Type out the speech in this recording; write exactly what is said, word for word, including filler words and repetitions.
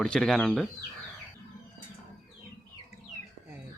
പൊടിച്ചെടുക്കാനുണ്ട്.